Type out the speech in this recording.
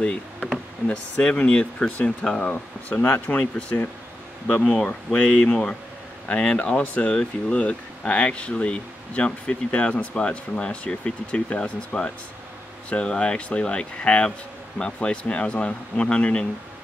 In the 70th percentile. So not 20%, but more, way more. And also, if you look, I actually jumped 50,000 spots from last year, 52,000 spots. So I actually like halved my placement. I was on 100.